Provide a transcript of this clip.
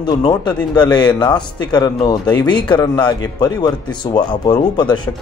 ಒಂದು ನೋಟದಿಂದಲೇ ನಾಸ್ತಿಕರನ್ನು ದೈವೀಕರನ್ನಾಗಿ ಪರಿವರ್ತಿಸುವ ಅಪರೂಪದ ಶಕ್ತಿ.